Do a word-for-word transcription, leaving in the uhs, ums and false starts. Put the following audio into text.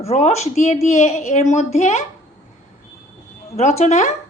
রস দিয়ে দিয়ে এর মধ্যে রচনা।